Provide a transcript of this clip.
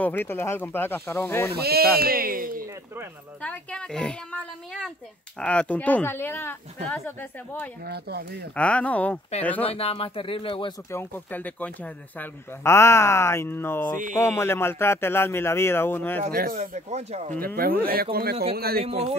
Frito le salga un pedazo de cascarón a uno y masticarlo. Sí. ¿Sabe qué me caía mal a mí antes? Ah, tuntún. Que saliera pedazos de cebolla. No, todavía. Ah, no. Pero eso no hay nada más terrible, hueso, que un cóctel de conchas le salga un pedazo. Ay, no. Sí. Cómo le maltrata el alma y la vida a uno eso. De concha. Después uno ya come con una disconfianza.